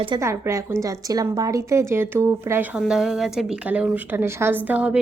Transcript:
তারপরে এখন যাচ্ছিলাম বাড়িতে, যেহেতু প্রায় সন্ধ্যা হয়ে গেছে, বিকালে অনুষ্ঠানে সাজতে হবে।